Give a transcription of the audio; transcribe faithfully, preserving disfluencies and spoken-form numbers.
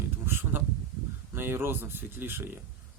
Тому що вона, в неї розум світліше є.